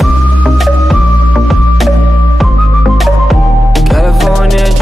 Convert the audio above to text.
California.